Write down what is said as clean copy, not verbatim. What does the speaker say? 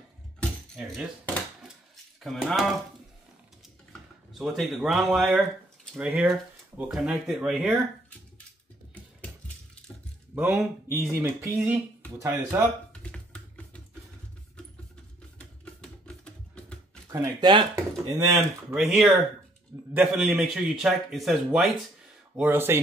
There it is. It's coming off. So we'll take the ground wire right here. We'll connect it right here. Boom, easy McPeasy. We'll tie this up. Connect that. And then right here, definitely make sure you check. It says white or it'll say